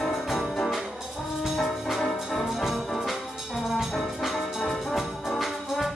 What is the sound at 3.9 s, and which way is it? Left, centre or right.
Music, centre.